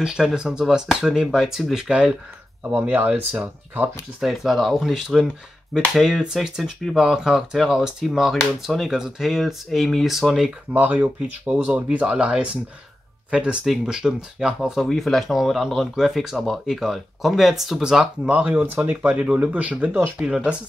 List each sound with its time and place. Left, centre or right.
0.0 s speech: centre
2.7 s speech: right
4.2 s speech: centre
10.7 s speech: right; by 14.9 s centre
14.9 s speech: centre
18.2 s speech: right
20.2 s speech: centre